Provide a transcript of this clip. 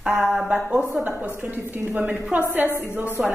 But also the post-2015 development process is also an